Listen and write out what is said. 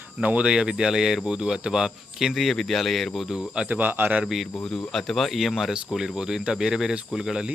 ನವೋದಯ ವಿದ್ಯಾಲಯ ಇರ್ಬೋದು ಅಥವಾ ಕೇಂದ್ರೀಯ ವಿದ್ಯಾಲಯ ಇರ್ಬೋದು ಅಥವಾ RRB ಇರಬಹುದು ಅಥವಾ EMRS school ಇರ್ಬೋದು, ಇಂಥ ಬೇರೆ ಬೇರೆ ಸ್ಕೂಲ್ಗಳಲ್ಲಿ.